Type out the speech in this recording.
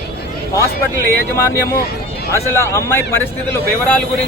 Hospital యాజమాన్యము అసలు అమ్మాయి పరిస్థితులు వివరాల గురించి.